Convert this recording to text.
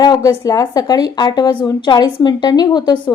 ऑगस्टला सकाळी 8 वाजून 40 मिनिटांनी होत असून.